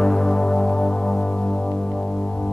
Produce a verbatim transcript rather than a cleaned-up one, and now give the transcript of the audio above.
(no speech)